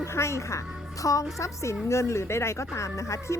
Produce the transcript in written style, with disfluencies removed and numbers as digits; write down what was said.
ให้ค่ะ ทองทรัพย์สินเงินหรือใดๆก็ตามนะคะที่